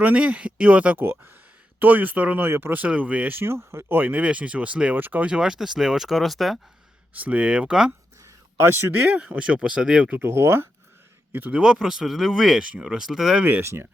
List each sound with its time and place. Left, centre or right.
0.0 s speech: centre
3.4 s speech: right; by 6.6 s centre
7.2 s speech: centre
8.2 s speech: right
9.3 s speech: centre
10.2 s speech: right
11.5 s speech: centre
13.4 s speech: right